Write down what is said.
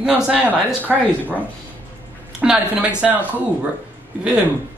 You know what I'm saying? Like, that's crazy, bro. I'm not even finna make it sound cool, bro. You feel me?